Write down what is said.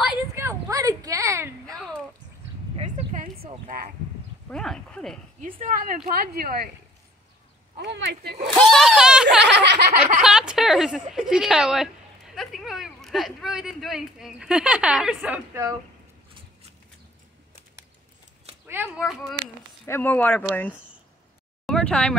I just got wet again. No. Here's the pencil back. Brianna, quit it. You still haven't popped yours. I'm on my third. I popped hers. You got one. Nothing really, that really didn't do anything. My feet are soaked though. We have more balloons. We have more water balloons. One more time.